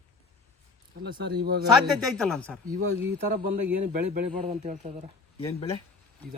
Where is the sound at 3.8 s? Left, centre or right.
Right.